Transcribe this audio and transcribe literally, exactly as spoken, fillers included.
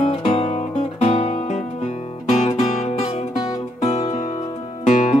(no speech)